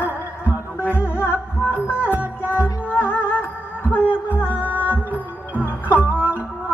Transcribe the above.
เมื่อพบเมื่อเจอ คนละเมือง ของ